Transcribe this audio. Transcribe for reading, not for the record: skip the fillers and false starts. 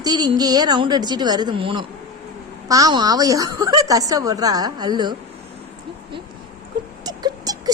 இங்கேயே ரவுண்ட் அடிச்சுட்டு வருது மூணும். பாவம் அவ எவ்வளோ கஷ்டப்படுறா. அல்லு குட்டி குட்டி.